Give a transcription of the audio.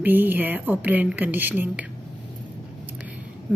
B है operant conditioning.